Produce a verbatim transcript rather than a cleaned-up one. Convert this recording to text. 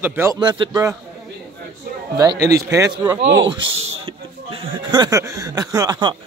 The belt method, bro. Hvad? And these pants, bro. Oh, shit.